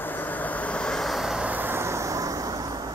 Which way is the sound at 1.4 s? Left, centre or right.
Right.